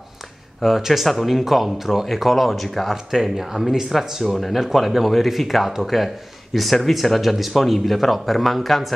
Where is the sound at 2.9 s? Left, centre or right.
Centre.